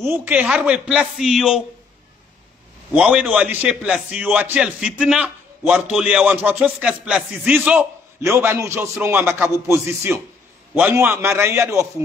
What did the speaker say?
Uke harumwa place iyo. Wawe de walishe place iyo, watia fitna, warutolea wantru watsosika zi place zizo, leo pvanu udja usirongoa amba kapvo opposition. Wanyu maraiya de wafungu.